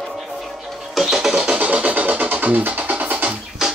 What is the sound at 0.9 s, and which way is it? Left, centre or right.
Music, centre.